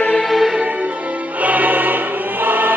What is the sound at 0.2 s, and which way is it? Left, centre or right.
Music, centre.